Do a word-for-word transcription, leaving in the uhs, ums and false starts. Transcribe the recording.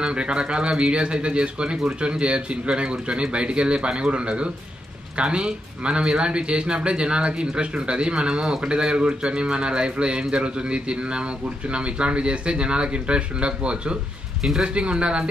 మనం రకరకాల వీడియోస్ అయితే చేసుకొని కూర్చొని చేయొచ్చు, ఇంట్లోనే కూర్చొని, బయటికి వెళ్ళే పని కూడా ఉండదు. కానీ మనం ఇలాంటివి చేసినప్పుడే జనాలకి ఇంట్రెస్ట్ ఉంటుంది. మనము ఒకటి దగ్గర కూర్చొని మన లైఫ్లో ఏం జరుగుతుంది, తిన్నాము, కూర్చున్నాము, ఇట్లాంటివి చేస్తే జనాలకి ఇంట్రెస్ట్ ఉండకపోవచ్చు. ఇంట్రెస్టింగ్ ఉండాలంటే.